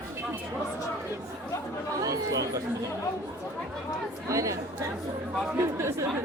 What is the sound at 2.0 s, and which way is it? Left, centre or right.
Speech, right.